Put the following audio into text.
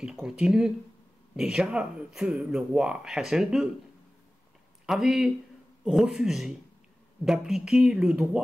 Il continue. Déjà, feu le roi Hassan II avait refusé d'appliquer le droit.